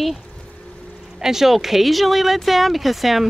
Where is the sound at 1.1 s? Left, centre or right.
Centre.